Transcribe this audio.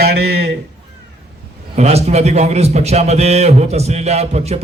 आणि राष्ट्रवादी काँग्रेस पक्षामध्ये होत असलेल्या पक्ष.